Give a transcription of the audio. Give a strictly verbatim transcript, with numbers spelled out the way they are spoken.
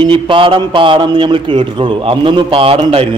ഇനിപ്പാടം പാടം എന്ന് നമ്മൾ കേട്ടിട്ടുള്ളൂ. അന്നൊന്നും പാടമുണ്ടായിരുന്നു.